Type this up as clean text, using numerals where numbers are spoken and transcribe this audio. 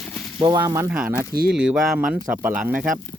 บ่ว่ามัน5 นาทีหรือว่ามันสำปะหลังนะครับ